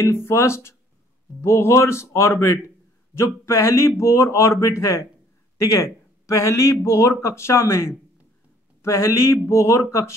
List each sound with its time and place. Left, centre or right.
0.0 s speech: left